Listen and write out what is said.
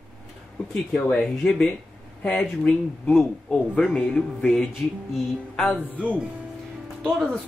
O que que é o RGB? Red, Green, Blue, ou vermelho, verde e azul. Todas as